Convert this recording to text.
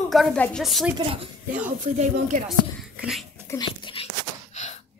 Go to bed. Just sleep it out. Hopefully they won't get us. Good night. Good night. Good night.